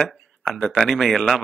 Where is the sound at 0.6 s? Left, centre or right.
Centre.